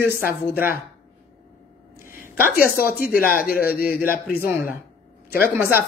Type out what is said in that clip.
Ça vaudra. Quand tu es sorti de la prison, là, tu avais commencé à